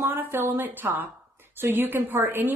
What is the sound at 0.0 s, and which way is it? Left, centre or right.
Speech, right.